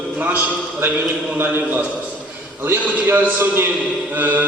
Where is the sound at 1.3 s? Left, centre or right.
Right.